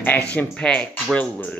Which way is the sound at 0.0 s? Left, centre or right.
Left.